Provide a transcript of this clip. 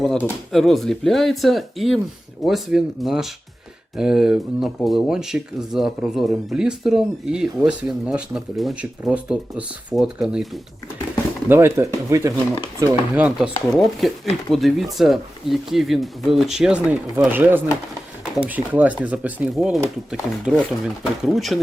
Вона тут розліпляється, і ось він наш Наполеончик за прозорим блістером, і ось він наш Наполеончик просто сфотканий тут. Давайте витягнемо цього гіганта з коробки і подивіться, який він величезний, важезний. Там ще й класні запасні голови, тут таким дротом він прикручений.